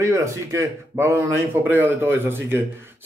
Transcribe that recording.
River, así que va a haber una info previa de todo eso, así que.